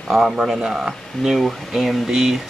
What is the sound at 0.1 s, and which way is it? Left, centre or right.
Speech, centre.